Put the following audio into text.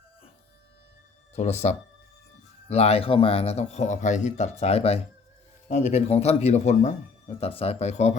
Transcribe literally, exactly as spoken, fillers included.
โทรศัพท์ ไลน์เข้ามานะ ต้องขออภัยที่ตัดสายไป น่าจะเป็นของท่านพีรพลมั้งตัดสายไปขออภัย